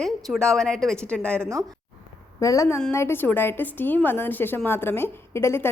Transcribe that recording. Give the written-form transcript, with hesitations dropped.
ചൂടാവാനായിട്ട് വെച്ചിട്ടുണ്ടായിരുന്നു. വെള്ളം നന്നായിട്ട് ചൂടായിട്ട് സ്റ്റീം വന്നതിന് ശേഷം മാത്രമേ ഇഡലി.